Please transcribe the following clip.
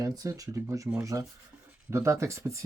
Czyli być może dodatek specjalny.